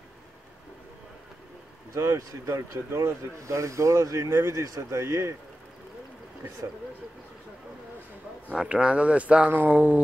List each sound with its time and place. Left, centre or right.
2.0 s speech: right
8.5 s speech: centre